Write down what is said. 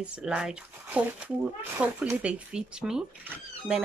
Light. Hopefully they fit me. Then.